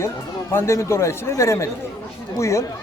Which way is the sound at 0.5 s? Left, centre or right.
Left.